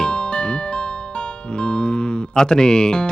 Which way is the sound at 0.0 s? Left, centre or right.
Left.